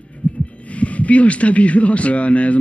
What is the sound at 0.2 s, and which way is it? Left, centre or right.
Heart sounds, left.